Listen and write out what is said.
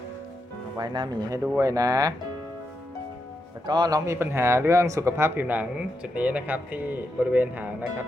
เอาไว้หน้าหมีให้ด้วยนะ แล้วก็น้องมีปัญหาเรื่องสุขภาพผิวหนังจุดนี้นะครับที่บริเวณหางนะครับ